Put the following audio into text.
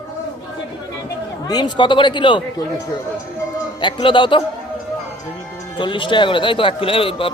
Beans কত করে kilo? 1 kilo দাও তো। 40 টাকা করে, তাই তো? 1 কিলো।